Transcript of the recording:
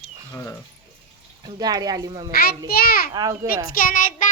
हा. गाडी आली मम्मी म्हणली. आत्या. अवघ. पिचक्या नाहीत.